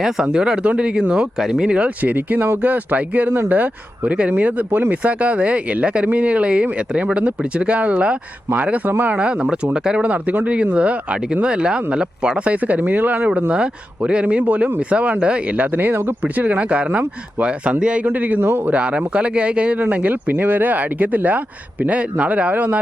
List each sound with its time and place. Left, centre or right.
0.0 s speech: centre
1.4 s speech: centre
2.0 s speech: right
5.0 s speech: right
12.5 s speech: right
13.5 s speech: right
15.5 s speech: right
18.0 s speech: right